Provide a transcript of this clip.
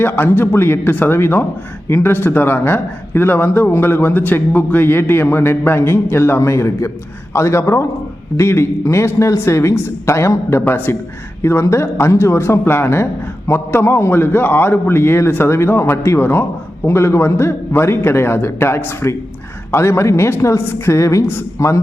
5.8% interest தராங்க. இதில் வந்து உங்களுக்கு வந்து check book, ATM, net banking எல்லாமே இருக்குது. அதுக்கப்புறம் DD, national savings time deposit. இது வந்து 5 வருஷம் பிளானு. மொத்தமாக உங்களுக்கு 6.7% வட்டி வரும். உங்களுக்கு வந்து வரி கிடையாது, டேக்ஸ் ஃப்ரீ. அதே மாதிரி நேஷ்னல் சேவிங்ஸ்.